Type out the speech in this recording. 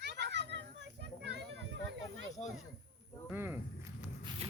হুম।